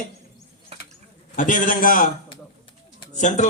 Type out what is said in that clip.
అదేవిధంగా సెంట్రల్.